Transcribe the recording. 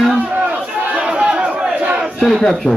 Shelley Crabtree.